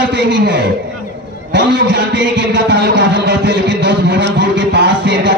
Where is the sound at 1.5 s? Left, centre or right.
Right.